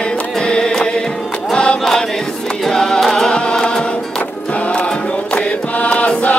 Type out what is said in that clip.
Amanecía, la noche pasa.